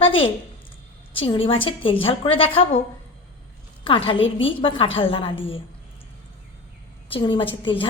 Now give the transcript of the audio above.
আপনাদের চিংড়ি মাছের তেল ঝাল করে দেখাবো কাঁঠালের বীজ বা কাঁঠাল দানা দিয়ে। চিংড়ি মাছের তেল ঝাল।